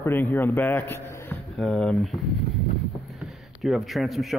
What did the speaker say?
Here on the back. Do have a transom shelf.